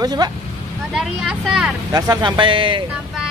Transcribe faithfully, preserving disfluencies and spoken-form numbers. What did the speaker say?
Apa sih, Pak? Dari asar. Dasar sampai Sampai.